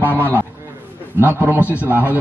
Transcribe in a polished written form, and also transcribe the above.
Pamala. Na promosi si laho ke.